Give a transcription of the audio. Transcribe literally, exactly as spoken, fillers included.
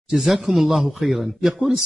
جزاكم الله خيرا. يقول.